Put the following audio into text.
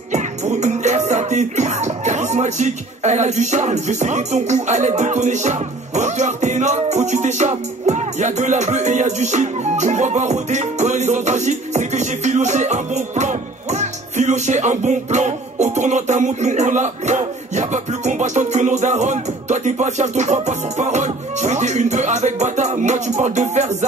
Pour une R, ça t'étouffe. Charismatique, elle a du charme. Je sais ton cou à l'aide de ton écharpe. Loin de Artena, faut que tu t'échappes. Y'a de la bœuf et y'a du shit. Tu me vois baroder dans les endroits chics, c'est que j'ai filoché un bon plan. Filoché un bon plan. Au tournant ta montre, nous on la prend. Y'a pas plus combattante que nos darons. Toi t'es pas fier, je te crois pas sur parole. Je fais des 1-2 avec Bata, moi tu parles de faire.